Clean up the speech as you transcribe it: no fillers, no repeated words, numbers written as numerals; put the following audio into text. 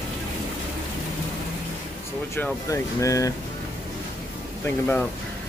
So what y'all think, man? Think about